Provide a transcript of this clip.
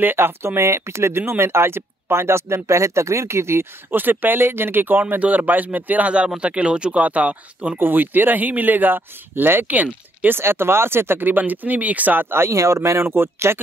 हफ्तों में, पिछले दिनों में, आज से 5-10 दिन पहले तकरीर की थी, उससे पहले जिनके अकाउंट में 2022 में 13,000 मुंतकिल हो चुका था तो उनको वही 13 ही मिलेगा। लेकिन इस एतवार से तकरीबन जितनी भी अक़सात आई हैं और मैंने उनको चेक।